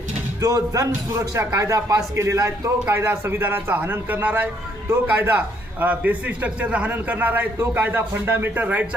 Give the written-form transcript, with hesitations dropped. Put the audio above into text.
जो जनसुरक्षा कायदा पास केलेला आहे, तो कायदा संविधानाचा हनन करणार आहे, तो कायदा बेसिक स्ट्रक्चरचं हनन करणार आहे, तो कायदा फंडामेंटल राईटचा.